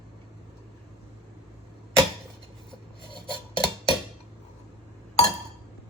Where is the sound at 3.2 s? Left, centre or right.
Centre.